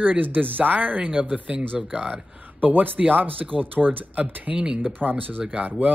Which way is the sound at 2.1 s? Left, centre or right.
Right.